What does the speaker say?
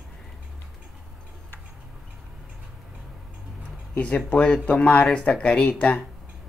Y se puede tomar esta carita.